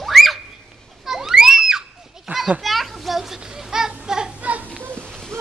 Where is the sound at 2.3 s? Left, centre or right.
Right.